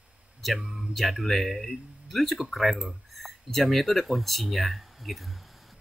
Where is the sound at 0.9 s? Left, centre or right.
Centre.